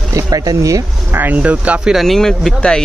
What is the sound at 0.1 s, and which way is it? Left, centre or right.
Speech, right.